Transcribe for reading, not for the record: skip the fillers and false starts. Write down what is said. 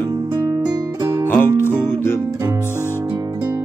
Houd goede moed.